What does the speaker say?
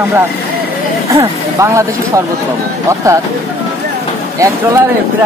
আমরা বাংলাদেশি শরবত পাবো, অর্থাৎ $1 প্রায়।